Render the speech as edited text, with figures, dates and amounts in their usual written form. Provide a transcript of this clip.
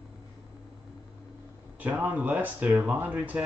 Jon Lester, laundry tag.